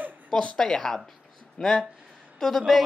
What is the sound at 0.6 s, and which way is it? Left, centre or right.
Speech, centre.